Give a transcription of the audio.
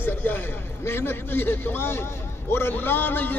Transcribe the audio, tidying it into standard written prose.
जरिया है, मेहनत की है, कमाए, और अल्लाह ने ये।